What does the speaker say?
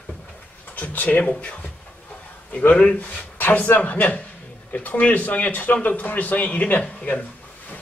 주체의 목표. 이거를 달성하면, 통일성의 최종적 통일성에 이르면, 이건.